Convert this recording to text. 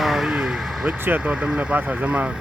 એ વધશે તો તમને પાછા જમા.